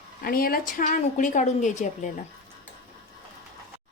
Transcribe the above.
आणि याला छान उकळी काढून घ्यायची आपल्याला.